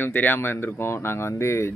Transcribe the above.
தெரியாமல் இருந்திருக்கோம். நாங்கள் வந்து.